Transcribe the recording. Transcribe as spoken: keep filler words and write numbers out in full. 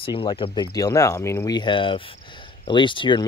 Seem like a big deal now. I mean, we have, at least here in